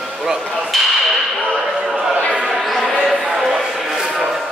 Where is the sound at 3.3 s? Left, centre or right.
Centre.